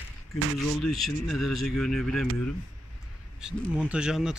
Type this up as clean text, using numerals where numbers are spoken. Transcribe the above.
Gündüz olduğu için ne derece görünüyor bilemiyorum. Şimdi montajı anlat.